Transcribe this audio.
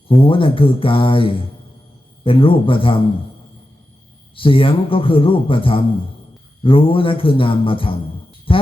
หูนั่นคือกาย เป็นรูปธรรม เสียงก็คือรูปธรรม รู้นั่นคือนามธรรม ถ้า